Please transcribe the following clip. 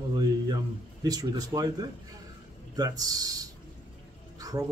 Of the history displayed there. That's probably.